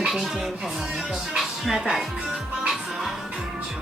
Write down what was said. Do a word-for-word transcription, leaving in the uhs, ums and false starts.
จริงๆของน้อง น่าจะ